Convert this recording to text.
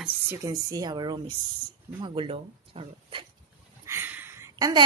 As you can see, our room is magulo. Charot. And then,